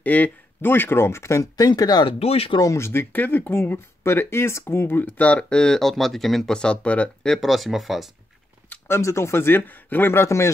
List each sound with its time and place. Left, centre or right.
0.0 s speech: left
1.4 s speech: left
2.7 s speech: left; by 7.1 s centre
7.2 s speech: centre
8.6 s speech: left
10.2 s speech: left